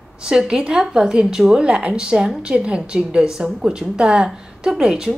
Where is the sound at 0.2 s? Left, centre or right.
Centre.